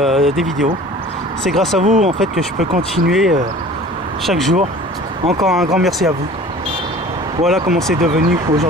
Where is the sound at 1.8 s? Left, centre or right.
Right.